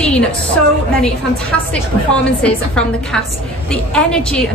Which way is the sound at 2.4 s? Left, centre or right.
Centre.